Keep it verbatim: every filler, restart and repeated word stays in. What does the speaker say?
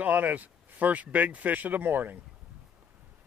On his first big fish of the morning.